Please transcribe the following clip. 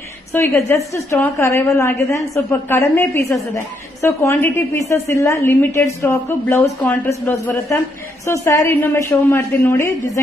So ಈಗ just stock arrival ಆಗಿದೆ. ಸ್ವಲ್ಪ ಕಡಿಮೆ ಪೀಸಸ್ ಇದೆ. So quantity pieces ಇಲ್ಲ, limited stock. Blouse contrast blouse ಬರುತ್ತೆ. ಸೊ ಸ್ಯಾರಿ ಇನ್ನೊಮ್ಮೆ ಶೋ ಮಾಡ್ತೀನಿ ನೋಡಿ. ಡಿಸೈನ್.